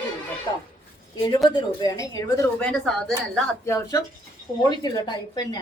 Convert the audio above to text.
രൂപ കേട്ടോ. 70 രൂപയാണ്. 70 രൂപേന്റെ സാധനമല്ല, അത്യാവശ്യം ക്വാളിറ്റി ഉള്ള ടൈപ്പ് തന്നെയാണ്.